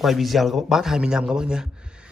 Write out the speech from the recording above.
Quay video các bác, bát 25 các bác nhé.